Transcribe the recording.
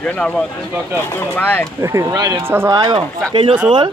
You're not wrong. It's fucked up. Bye. Right. សុខសប្បាយបងគេងលក់ស្រួល។